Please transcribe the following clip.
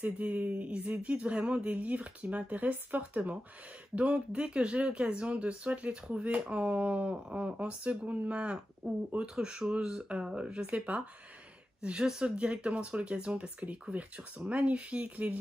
Ils éditent vraiment des livres qui m'intéressent fortement. Donc dès que j'ai l'occasion de soit les trouver en seconde main ou autre chose, je sais pas, je saute directement sur l'occasion parce que les couvertures sont magnifiques, les